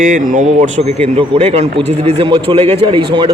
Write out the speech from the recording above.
নববর্ষকে কেন্দ্র করে, কারণ 25শে ডিসেম্বর চলে গেছে আর এই সময়টা।